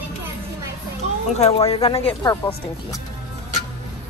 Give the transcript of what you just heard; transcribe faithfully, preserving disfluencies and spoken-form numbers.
Okay, well, you're gonna get purple, Stinky.